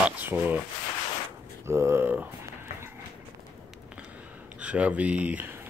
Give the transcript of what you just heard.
Box for the Chevy.